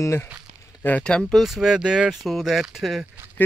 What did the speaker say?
Temples were there so that his